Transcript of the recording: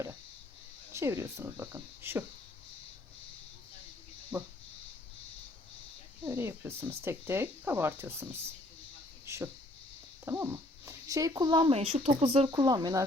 Çeviriyorsunuz bakın. Şu. Bu. Öyle yapıyorsunuz. Tek tek kabartıyorsunuz. Şu. Tamam mı? Şeyi kullanmayın. Şu topuzları kullanmayın.